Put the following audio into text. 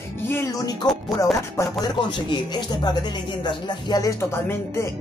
Y el único por ahora para poder conseguir este pack de leyendas glaciales totalmente.